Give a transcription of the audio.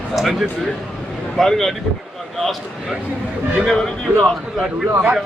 ரஞ்சித் பாருங்க, அடிபட்டு பாருங்க ஹாஸ்பிட்டலில். இன்ன வரைக்கும் ஹாஸ்பிட்டல் அட்மிட்.